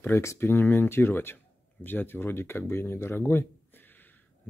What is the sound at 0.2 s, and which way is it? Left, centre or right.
Speech, left.